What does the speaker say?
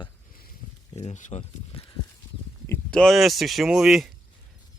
Jeden. I to jest, jak się mówi,